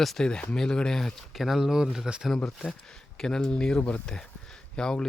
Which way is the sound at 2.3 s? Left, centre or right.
Centre.